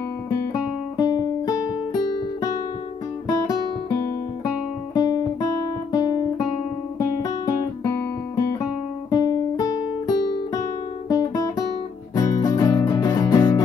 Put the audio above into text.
(no speech)